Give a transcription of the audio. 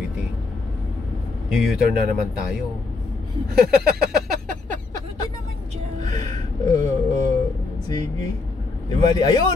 U-turn na naman tayo. Pwede naman dyan. Oo, sige. Di ba? Ayun!